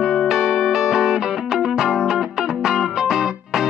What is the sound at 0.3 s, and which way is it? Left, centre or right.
Music, centre.